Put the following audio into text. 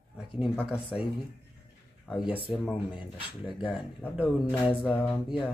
Lakini mpaka sasa hivi haujasema umeenda shule gani. Labda unaweza ambia.